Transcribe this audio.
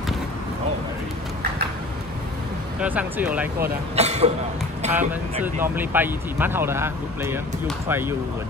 这上次有来过的，他们是 normally 拜一踢，蛮好的啊，good player，又快又稳。